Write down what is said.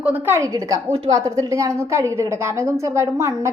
ഒന്ന് കഴുകിയെടുക്കാം. ഊറ്റുപാത്രത്തിലിട്ട് ഞാനൊന്ന് കഴുകിയെടുക്കാം. കാരണം ഇതും ചെറുതായിട്ട് മണ്ണൊക്കെ.